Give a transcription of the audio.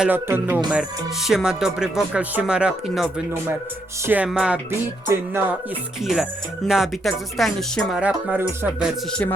Elo to numer, siema dobry wokal, siema rap i nowy numer. Siema bity, no i skille. Na bitach zostanie, siema rap Mariusza wersy, siema.